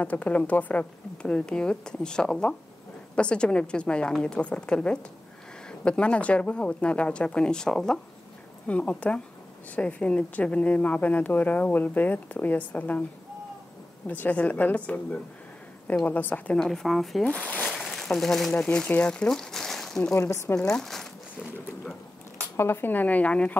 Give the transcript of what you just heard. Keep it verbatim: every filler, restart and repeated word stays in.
كلها متوفرة بالبيوت إن شاء الله، بس الجبنة بجوز ما يعني يتوفر بكل بيت. بتمنى تجربوها وتنال إعجابكم إن شاء الله. نقطع، شايفين الجبنة مع بندورة والبيض، ويا سلام بتشهي القلب. اي والله صحتين وألف عافية. خلي هالولاد يجوا ياكلوا. نقول بسم الله. بسم الله. والله فينا يعني نحط.